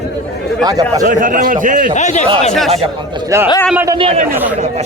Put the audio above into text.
আগে 500 টাকা, 500, আগে 50 টাকা। আমারটা নিয়ে।